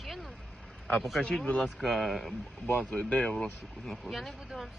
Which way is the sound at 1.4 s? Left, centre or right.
Left.